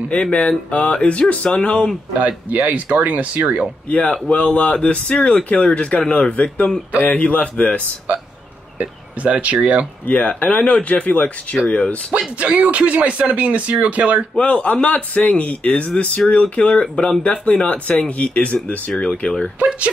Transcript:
Hey man, is your son home? Yeah, he's guarding the cereal. Yeah, well, the serial killer just got another victim, and he left this. Is that a Cheerio? Yeah, and I know Jeffy likes Cheerios. Wait, are you accusing my son of being the serial killer? Well, I'm not saying he is the serial killer, but I'm definitely not saying he isn't the serial killer. What?